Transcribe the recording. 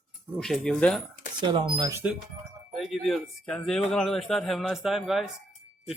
Bu şekilde selamlaştık ve gidiyoruz. Kendinize iyi bakın arkadaşlar. Have a nice time, guys.